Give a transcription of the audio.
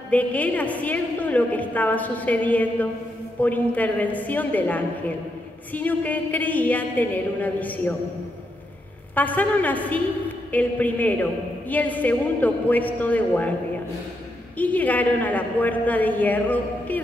De que era cierto lo que estaba sucediendo por intervención del ángel, sino que creía tener una visión. Pasaron así el primero y el segundo puesto de guardia y llegaron a la puerta de hierro que